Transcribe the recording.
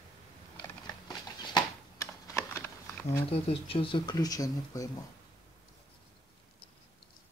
А вот это что за ключ, я не пойму.